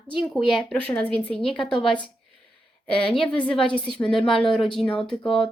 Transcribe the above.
Dziękuję, proszę nas więcej nie katować, nie wyzywać, jesteśmy normalną rodziną, tylko